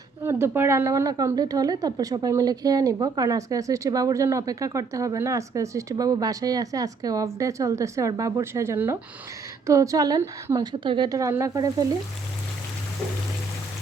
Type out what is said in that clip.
আর দুপুর রান্নাবান্না কমপ্লিট হলে তারপর সবাই মিলে খেয়ে নিব, কারণ আজকে সৃষ্টিবাবুর জন্য অপেক্ষা করতে হবে না। আজকে সৃষ্টিবাবু বাসায় আছে, আজকে অফ ডে চলতেছে ওর বাবুর, সেজন্য। তো চলেন মাংস তরকারিটা রান্না করে ফেলি।